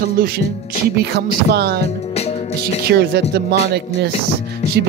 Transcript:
Solution, she becomes fine. And she cures that demonicness. She